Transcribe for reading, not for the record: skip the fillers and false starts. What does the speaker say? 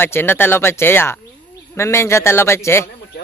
Chế nó tay lo bài chế à? Mẹ mẹ cho tay lo bài chế.